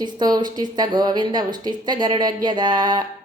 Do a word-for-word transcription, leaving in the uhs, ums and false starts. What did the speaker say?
ఉష్టిస్తో ఉష్టిస్థ Govinda ఉష్టిస్థ గరుడగ్యద.